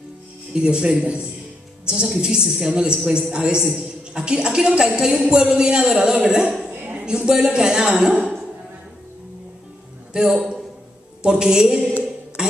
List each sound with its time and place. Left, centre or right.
0.6 s a man's voice: centre
10.1 s a man's voice: centre
12.4 s a sound: centre